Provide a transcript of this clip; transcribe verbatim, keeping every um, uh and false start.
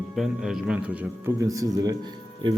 Ben Ercüment Hoca. Bugün sizlere